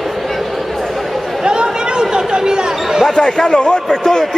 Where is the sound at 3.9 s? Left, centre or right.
Left.